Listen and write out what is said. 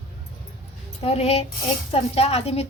तर हे एक चमचा आधी मी.